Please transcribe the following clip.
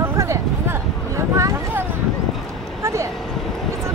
快点，你要拍，快点，一直。